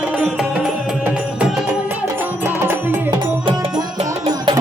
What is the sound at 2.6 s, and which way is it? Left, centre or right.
Music, right.